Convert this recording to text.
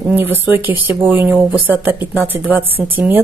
Невысокий, всего у него высота 15-20 см.